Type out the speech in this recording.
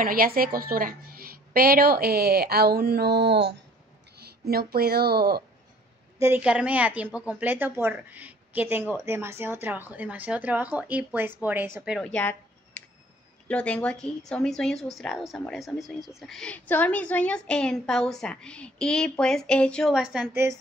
Bueno, ya sé costura, pero aún no puedo dedicarme a tiempo completo porque tengo demasiado trabajo, demasiado trabajo y pues por eso, pero ya lo tengo aquí. Son mis sueños frustrados, amores, son mis sueños frustrados. Son mis sueños en pausa. Y pues he hecho bastantes.